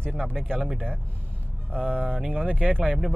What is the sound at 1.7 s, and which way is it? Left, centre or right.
Speech, right.